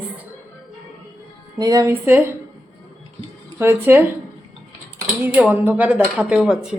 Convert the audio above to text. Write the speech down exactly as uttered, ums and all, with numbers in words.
নিরামিষে হয়েছে। কি যে অন্ধকারে দেখাতেও পাচ্ছি।